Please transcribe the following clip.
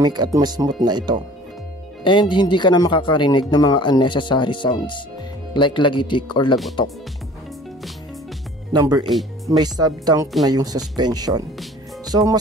At mas smooth na ito. And hindi ka na makakarinig ng mga unnecessary sounds like lagitik or lagutok. Number 8, may sub-tank na yung suspension. So mas